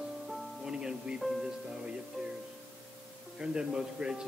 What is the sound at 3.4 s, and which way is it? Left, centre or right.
Speech, centre.